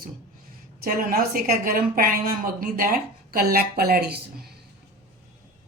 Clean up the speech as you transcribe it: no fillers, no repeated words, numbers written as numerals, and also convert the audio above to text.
ચલો, નવશેકા ગરમ પાણીમાં મગની દાળ કલાક પલાળીશું.